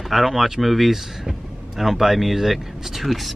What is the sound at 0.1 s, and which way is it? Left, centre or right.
Speech, centre.